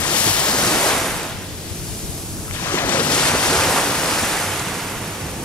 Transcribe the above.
(no speech)